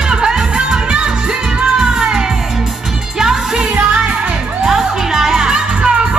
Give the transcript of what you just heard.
的朋友摇起来，摇起来，摇起来啊！双手。